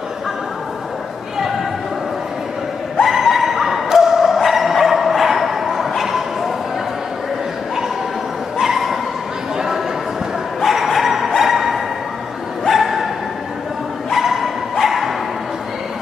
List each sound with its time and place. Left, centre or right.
3.0 s bow-wow: centre
8.5 s dog: centre
10.6 s dog: centre
12.6 s bow-wow: centre
14.1 s dog: centre